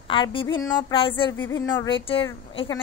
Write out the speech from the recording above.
আর বিভিন্ন প্রাইসের বিভিন্ন রেটের এখানে।